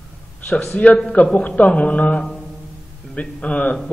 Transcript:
शख्सियत का पुख्ता होना।